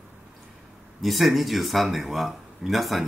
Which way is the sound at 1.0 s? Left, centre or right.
Centre.